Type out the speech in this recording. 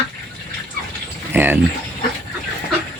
Ayan.